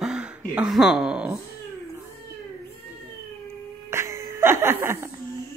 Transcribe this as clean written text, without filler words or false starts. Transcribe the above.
Here. Oh.